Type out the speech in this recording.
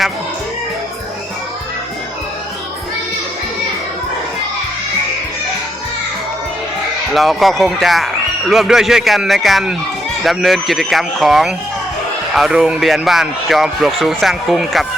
ครับ เราก็คงจะร่วมด้วยช่วยกันในการดำเนินกิจกรรมของ โรงเรียนบ้านจอมปลวกสูงสร้างกรุงกับ